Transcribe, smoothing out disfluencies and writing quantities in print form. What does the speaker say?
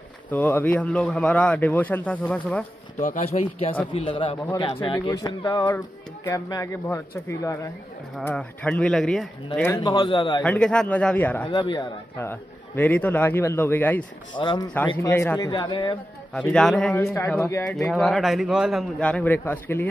तो अभी हम लोग, हमारा डिवोशन था सुबह सुबह। तो आकाश भाई कैसा फील लग रहा है आपको कैंप बहुत अच्छा में आके? डिवोशन था और कैंप में आके बहुत अच्छा फील आ रहा है। हाँ, ठंड भी लग रही है, लेकिन बहुत ज़्यादा ठंड के साथ मज़ा भी आ रहा है। मज़ा भी आ रहा है। हाँ, मेरी तो नाक ही बंद हो गई गाइस, और हम सांस ही नहीं आई रात में। जा रहे हैं, अभी जा रहे हैं, ये हमारा डाइनिंग हॉल, हम जा रहे हैं ब्रेकफास्ट के लिए।